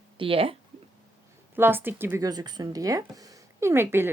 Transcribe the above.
diye. Lastik gibi gözüksün diye. İlmek